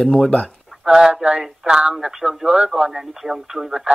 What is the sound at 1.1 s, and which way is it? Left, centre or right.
Speech, right.